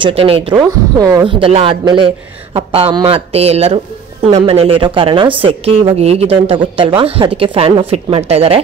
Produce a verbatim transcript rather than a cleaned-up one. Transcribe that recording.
ಜೊತೆನೇ ಇದ್ರು. ಇದೆಲ್ಲ ಆದಮೇಲೆ ಅಪ್ಪ, ಅಮ್ಮ, ಅತ್ತೆ ಎಲ್ಲರೂ ನಮ್ಮ ಮನೇಲಿ ಇರೋ ಕಾರಣ ಸೆಕೆ ಇವಾಗ ಹೇಗಿದೆ ಅಂತ ಗೊತ್ತಲ್ವಾ, ಅದಕ್ಕೆ ಫ್ಯಾನ್ನ ಫಿಟ್ ಮಾಡ್ತಾ ಇದ್ದಾರೆ.